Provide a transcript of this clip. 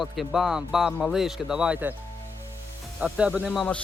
Бам, бам, малишки, давайте. А в тебе нема машини.